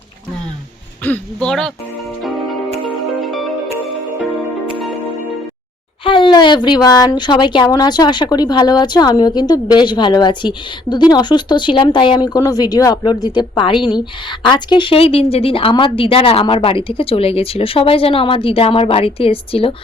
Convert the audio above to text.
না। বড়। Hello everyone, সবাই কেমন আছো? আশা করি ভালো আছো। আমিও কিন্তু বেশ ভালো আছি। দুদিন অসুস্থ ছিলাম, তাই আমি কোনো ভিডিও আপলোড দিতে পারিনি। আজকে সেই দিন যেদিন আমার দিদারা আমার বাড়ি থেকে চলে গেছিলো। সবাই যেন আমার দিদা আমার বাড়িতে এসেছিলো।